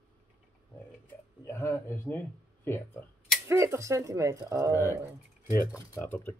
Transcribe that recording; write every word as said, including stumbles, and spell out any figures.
Je haar is nu veertig. veertig centimeter. Oh. Kijk, veertig staat op de